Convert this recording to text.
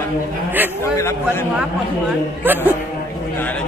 ไม่รับ ปวดหัวปวดหัว ตายแล้ว